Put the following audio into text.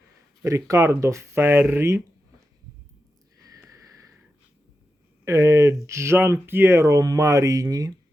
Рікардо Феррі, Джамп'єро Маріні.